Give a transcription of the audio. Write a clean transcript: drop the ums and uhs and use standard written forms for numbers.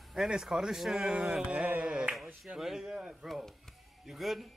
Enes kardeşim. Hey. Hoş geldin. Where you at, bro? You good?